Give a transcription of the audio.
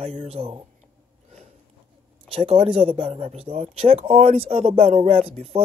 Years old. Check all these other battle rappers, dog. Check all these other battle raps before.